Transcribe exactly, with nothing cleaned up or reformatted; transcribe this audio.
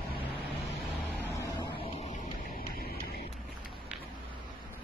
(no speech)